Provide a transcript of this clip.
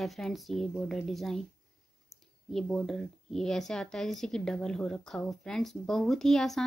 Friends ये border design, ये border ये ऐसे आता है जैसे कि डबल हो रखा हो। फ्रेंड्स बहुत ही आसान।